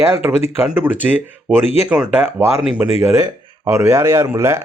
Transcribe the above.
கேரக்டரை பற்றி கண்டுபிடிச்சி ஒரு இயக்குனர்கிட்ட வார்னிங் பண்ணியிருக்காரு. அவர் வேற யாரும் இல்லை,